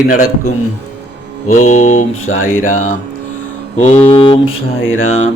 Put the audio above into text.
நடக்கும். ஓம் சாய்ராம், ஓம் சாய்ராம்.